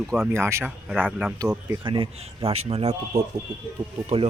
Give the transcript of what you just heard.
আমি আশা রাখলাম। তো এখানে রাসমেলা।